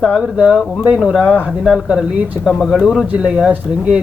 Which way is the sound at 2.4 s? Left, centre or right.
Centre.